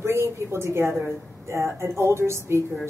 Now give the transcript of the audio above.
Bringing people together and older speakers.